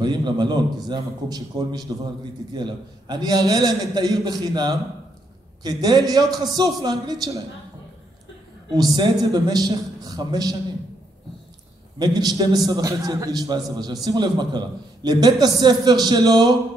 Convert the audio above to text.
באים למלון, כי זה המקום שכל מי שדובר אנגלית הגיע אליו. אני אראה להם את העיר בחינם, כדי להיות חשוף לאנגלית שלהם. הוא עושה את זה במשך 5 שנים. מגיל 12 וחצי עד גיל 17. עכשיו שימו לב מה קרה. לבית הספר שלו.